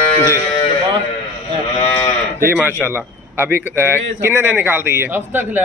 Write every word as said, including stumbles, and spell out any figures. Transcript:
जी जी माशाल्लाह। अभी कितने दिन निकाल दी है? हफ्ता।